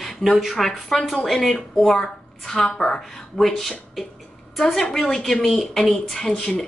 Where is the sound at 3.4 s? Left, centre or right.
Centre.